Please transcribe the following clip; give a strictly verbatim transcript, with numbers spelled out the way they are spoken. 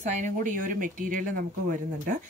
ഡിസൈനും കൂടി ഈ ഒരു മെറ്റീരിയൽ നമുക്ക് വരുന്നുണ്ട്.